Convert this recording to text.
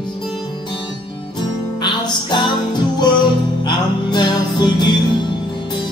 I'll stop the world, I'm there for you.